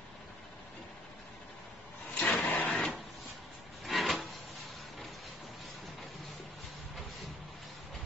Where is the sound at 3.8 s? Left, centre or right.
Centre.